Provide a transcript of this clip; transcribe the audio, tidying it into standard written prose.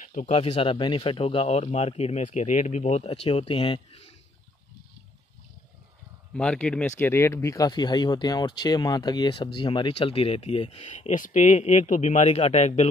तो काफ़ी सारा बेनिफिट होगा। और मार्केट में इसके रेट भी बहुत अच्छे होते हैं, मार्केट में इसके रेट भी काफ़ी हाई होते हैं और 6 माह तक ये सब्ज़ी हमारी चलती रहती है। इस पर एक तो बीमारी का अटैक।